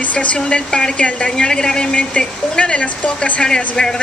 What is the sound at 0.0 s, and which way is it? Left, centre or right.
A woman's voice, left.